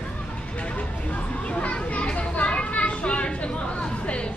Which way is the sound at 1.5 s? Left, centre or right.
Left.